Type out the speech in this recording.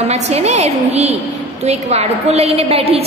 છે ને રૂહી, તો એક વાડકો લઈને બેઠી.